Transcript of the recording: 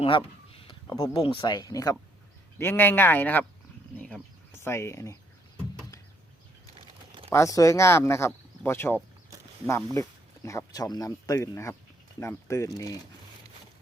ครับ เอาผักบุ้งใส่นี่ครับ เลี้ยงง่าย ๆนะครับ นี่ครับใส่อันนี้ ปลาสวยงามนะครับบ่ชอบ น้ำลึกนะครับชอบน้ำตื้นนะครับ น้ำตื้นนี่